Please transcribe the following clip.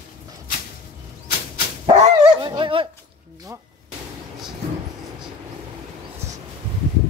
เอ้ยเอ้ยเอ้ยเนาะ.